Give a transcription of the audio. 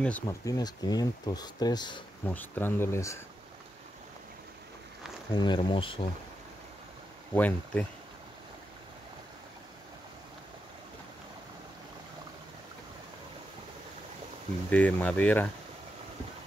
Martínez 503, mostrándoles un hermoso puente de madera.